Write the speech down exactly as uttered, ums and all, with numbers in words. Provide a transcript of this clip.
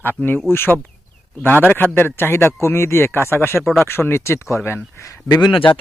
আপনি ওই সব দানাদার খাদ্যের চাহিদা কমিয়ে দিয়ে কাঁচা ঘাসের প্রোডাকশন নিশ্চিত করবেন। বিভিন্ন জাতের।